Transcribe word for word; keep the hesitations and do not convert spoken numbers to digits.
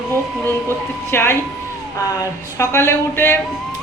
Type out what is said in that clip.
পূরণ করতে চাই। আর সকালে উঠে।